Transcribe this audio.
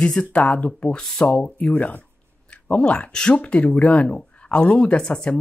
Visitado por Sol e Urano. Vamos lá, Júpiter e Urano, ao longo dessa semana,